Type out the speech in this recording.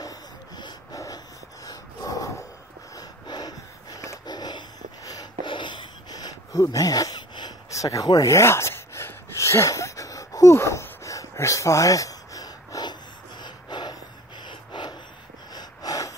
Oh man, it's like I wear you out. Shit. Whew. There's five.